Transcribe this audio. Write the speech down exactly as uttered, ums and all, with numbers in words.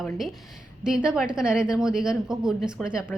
అండి. దీంతో పాటుగా నరేంద్ర మోదీ గారు ఇంకో గుడ్ న్యూస్ కూడా చెప్పడం.